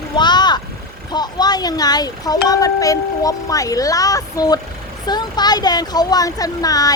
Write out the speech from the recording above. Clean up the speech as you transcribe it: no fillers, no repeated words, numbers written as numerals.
ว่า เพราะว่ายังไง เพราะว่ามันเป็นตัวใหม่ล่าสุด ซึ่งป้ายแดงเขาวางจำหน่าย